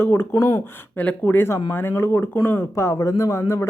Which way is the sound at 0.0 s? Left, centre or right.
Left.